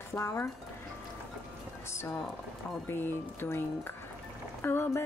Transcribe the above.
Flour. So I'll be doing a little bit.